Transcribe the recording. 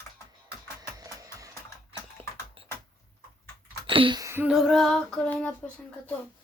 Dobra, kolejna piosenka to.